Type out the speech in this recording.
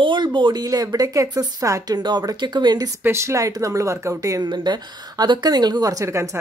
Whole ബോഡിയിൽ എവിടെയൊക്കെ excess fat ഉണ്ടോ അവിടേക്കൊക്കെ വേണ്ടി സ്പെഷ്യലായിട്ട് നമ്മൾ വർക്കൗട്ട് ചെയ്യുന്നുണ്ട്. അതൊക്കെ നിങ്ങൾക്ക് കുറച്ചെടുക്കാൻ സാധിക്കും.